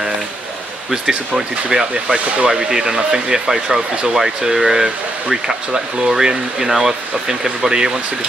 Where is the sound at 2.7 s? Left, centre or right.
Centre.